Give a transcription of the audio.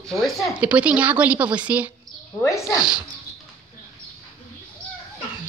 Força. Depois tem água ali pra você. Força.